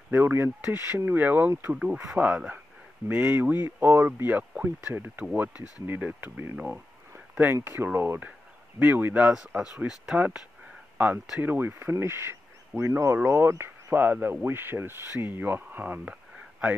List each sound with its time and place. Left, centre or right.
0.1 s speech: right; by 2.6 s centre
3.1 s speech: right
5.2 s speech: centre
7.1 s a sound: right
7.5 s speech: right
11.4 s speech: right
15.8 s a sound: centre